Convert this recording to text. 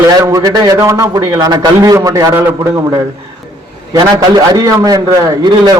யார் உங்ககிட்ட எதை வேணா பிடிங்கல, ஆனா கல்வியை மட்டும் யாரால பிடுங்க முடியாது. ஏன்னா கல்வி அறியாமை என்ற இருளை.